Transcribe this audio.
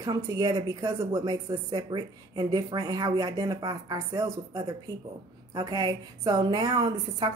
Come together because of what makes us separate and different and how we identify ourselves with other people. Okay, so now this is talking.